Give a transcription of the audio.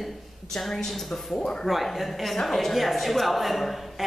Generations before. Right, and Several generations yes, well, before.